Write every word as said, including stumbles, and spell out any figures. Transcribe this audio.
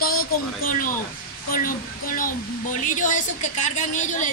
Todo con, con, los, con, los, con los bolillos esos que cargan ellos.